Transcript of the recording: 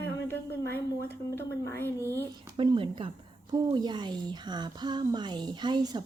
มันต้องเป็นไม้ม้วนทำไมมันต้องเป็นไม้อันนี้ มันเหมือนกับผู้ใหญ่หาผ้าใหม่ให้ส